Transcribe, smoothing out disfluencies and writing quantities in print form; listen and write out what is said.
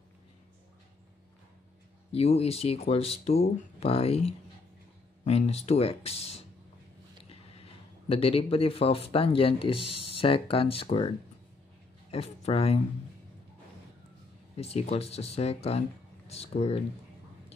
U is equals to pi minus 2x. The derivative of tangent is secant squared. F prime is equals to secant squared.